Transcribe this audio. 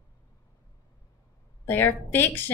They are fiction.